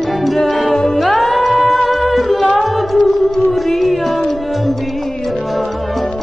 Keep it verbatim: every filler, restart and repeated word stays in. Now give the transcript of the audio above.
Dengar lagu riang gembira.